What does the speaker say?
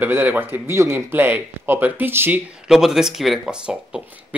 Vedere qualche video gameplay o per PC, lo potete scrivere qua sotto. Vi